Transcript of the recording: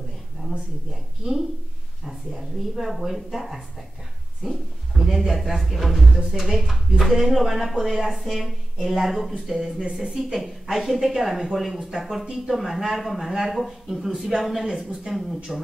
Vean, vamos a ir de aquí hacia arriba, vuelta hasta acá, ¿sí? Miren de atrás qué bonito se ve. Y ustedes lo van a poder hacer el largo que ustedes necesiten. Hay gente que a lo mejor le gusta cortito, más largo, más largo. Inclusive a unas les gusta mucho más.